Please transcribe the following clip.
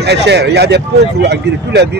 Est cher. Il y a des pauvres en Guinée, tous les villes.